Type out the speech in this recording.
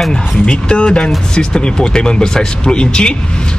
Meter dan sistem infotainment bersaiz 10 inci.